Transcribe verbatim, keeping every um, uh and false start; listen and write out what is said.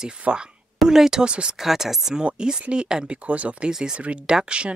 Far. Blue light also scatters more easily, and because of this is reduction.